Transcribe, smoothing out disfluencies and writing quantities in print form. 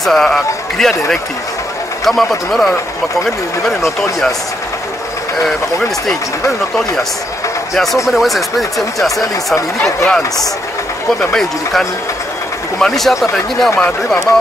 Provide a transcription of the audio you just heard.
A clear directive. Kama hapa tumeona Makongeni ni very notorious. Makongeni stage ni very notorious. There are so many wines and spirits here which are selling some illegal brands. Pombe ambayo haijulikani. Ni kumaanisha hata pengine hao madereva ambao